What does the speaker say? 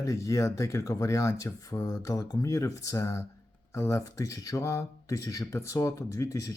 Є декілька варіантів далекомірів: це LF 1000A, 1500, 2000.